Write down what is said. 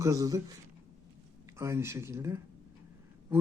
Kazıdık. Aynı şekilde.